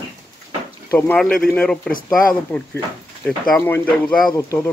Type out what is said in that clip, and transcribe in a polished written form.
Tomarle dinero prestado porque estamos endeudados todos.